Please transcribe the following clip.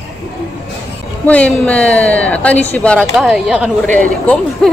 المهم عطاني شي بركة، ها هي غنوريها لكم.